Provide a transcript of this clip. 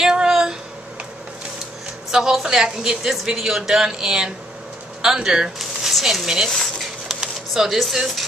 Mirror. So hopefully I can get this video done in under 10 minutes. So this is